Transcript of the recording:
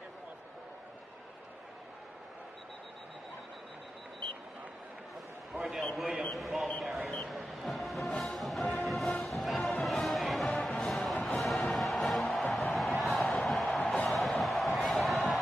Cordell Williams, the ball carrier.